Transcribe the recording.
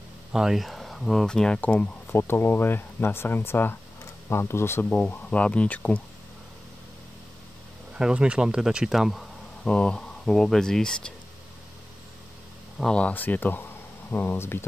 Aj v nejakom fotolove na srnca. Mám tu so sebou vábničku. A rozmýšľam teda, či tam vôbec ísť, ale asi je to zbytočné.